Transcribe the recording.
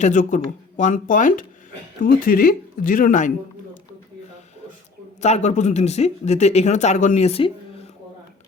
এটা যোগ করবো 1.2309, 4 ঘর পর্যন্ত নিয়েছি, যেতে এখানে 4 ঘর নিয়েছি।